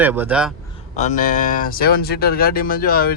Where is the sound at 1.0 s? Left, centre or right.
Left.